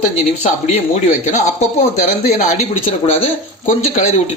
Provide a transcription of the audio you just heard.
5 நிமிஷம் அப்படியே மூடி வைக்கணும். அப்பப்போ திறந்து, ஏன்னா அடி பிடிச்சிடக்கூடாது, கொஞ்சம் கிளறி விட்டு.